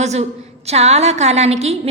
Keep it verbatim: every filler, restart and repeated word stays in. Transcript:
రోజు చాలా కాలానికి.